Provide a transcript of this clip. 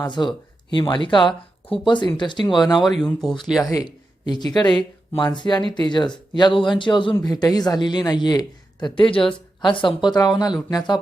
माझं ही मालिका खूपच इंटरेस्टिंग वळणावर येऊन पोहोचली आहे. एकीकडे मानसी आणि तेजस या दोघांची अजून भेटही झालेली नाहीये, तर तेजस हा संपतरावांना लुटण्याचा.